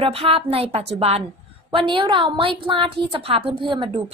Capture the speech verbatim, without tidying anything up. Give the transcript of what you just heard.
ภาพในปัจจุบัน วันนี้เราไม่พลาดที่จะพาเพื่อนๆมาดู